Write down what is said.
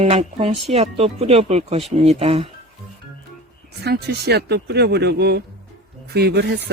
강낭콩 씨앗도 뿌려볼 것입니다. 상추 씨앗도 뿌려보려고 구입을 했어요.